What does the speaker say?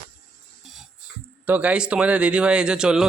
তো গাইস, তোমাদের দিদিভাই এই যে চললো।